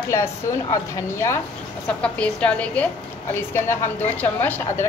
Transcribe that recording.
लहसुन और धनिया और सबका पेस्ट डालेंगे। अब इसके अंदर हम 2 चम्मच अदरक।